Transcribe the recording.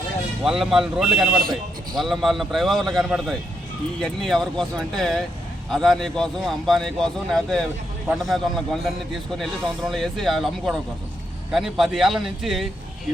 వల్ల మాలిన రోడ్లు కనబడతాయి, వల్ల మాలిన ఫ్లైఓవర్లు కనబడతాయి. ఇవన్నీ ఎవరి కోసం అంటే అదానీ కోసం, అంబానీ కోసం, లేకపోతే కొండ మీద ఉన్న గొండలన్నీ తీసుకొని వెళ్ళి సముద్రంలో వేసి వాళ్ళు అమ్ముకోవడం కోసం. కానీ 10 ఏళ్ళ నుంచి ఈ